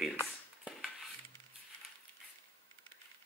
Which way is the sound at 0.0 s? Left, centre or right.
Centre.